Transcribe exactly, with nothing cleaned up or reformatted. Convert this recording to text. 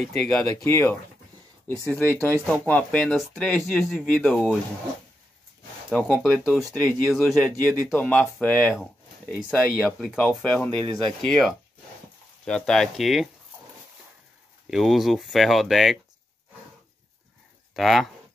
Leitegado aqui, ó. Esses leitões estão com apenas três dias de vida hoje. Então completou os três dias, hoje é dia de tomar ferro. É isso aí, aplicar o ferro neles aqui, ó. Já tá aqui. Eu uso o Ferrodex, tá?